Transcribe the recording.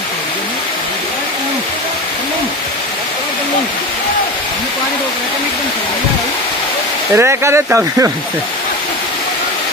रे करे तब।